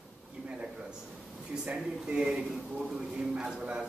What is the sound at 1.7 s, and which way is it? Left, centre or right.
A man's voice, centre.